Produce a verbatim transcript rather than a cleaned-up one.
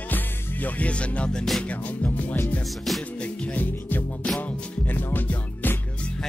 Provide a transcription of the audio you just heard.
Yo, here's another nigga on the mic that's sophisticated. Yo, I'm bone, and all y'all niggas.